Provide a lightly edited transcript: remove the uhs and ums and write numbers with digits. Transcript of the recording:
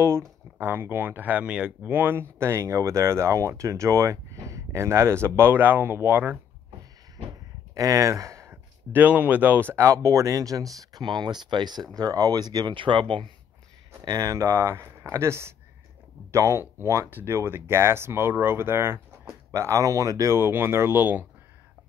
I'm going to have me one thing over there that I want to enjoy, and that is a boat out on the water. And dealing with those outboard engines, come on, let's face it, they're always giving trouble. And I just don't want to deal with a gas motor over there, but I don't want to deal with one of their little